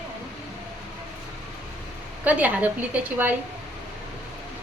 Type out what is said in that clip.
कधी हरपली त्याची वाळी?